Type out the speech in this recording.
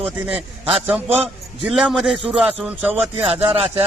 वतीने हा संप जिल्ह्यामध्ये सुरू असून 3,250 आशा.